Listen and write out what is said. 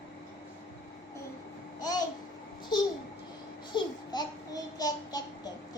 Hey.